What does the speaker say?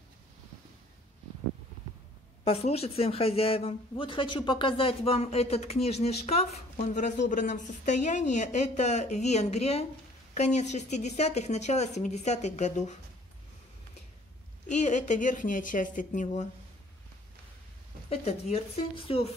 Послужит своим хозяевам. Вот хочу показать вам этот книжный шкаф. Он в разобранном состоянии. Это Венгрия, конец 60-х, начало 70-х годов. И это верхняя часть от него. Это дверцы. Все.